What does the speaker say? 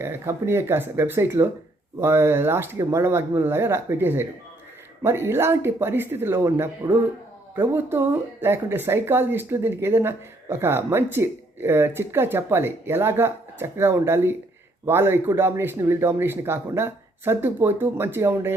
Company యొక్క వెబ్సైట్లో లాస్ట్కి మరణవాగ్మూలంలాగా పెట్టేశారు. మరి ఇలాంటి పరిస్థితుల్లో ఉన్నప్పుడు ప్రభుత్వం లేకుంటే సైకాలజిస్టులు దీనికి ఏదైనా ఒక మంచి చిట్కా చెప్పాలి. ఎలాగా చక్కగా ఉండాలి, వాళ్ళు ఎక్కువ డామినేషన్ వీళ్ళు డామినేషన్ కాకుండా సర్దుకుపోతూ మంచిగా ఉండే.